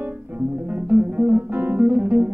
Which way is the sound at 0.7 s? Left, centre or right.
Right.